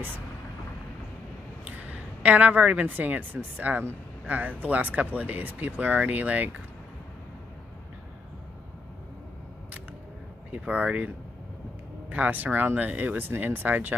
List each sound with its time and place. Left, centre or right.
1.7 s a woman's voice: right
10.5 s speech: right
12.1 s speech: right